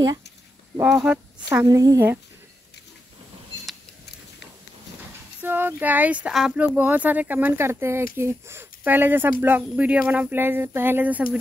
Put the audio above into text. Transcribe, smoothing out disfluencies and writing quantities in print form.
बहुत सामने ही है। सो गाइस, आप लोग बहुत सारे कमेंट करते हैं कि पहले जैसा ब्लॉग वीडियो बनाओ, पहले जैसा।